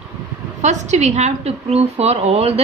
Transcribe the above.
First we have to prove for all the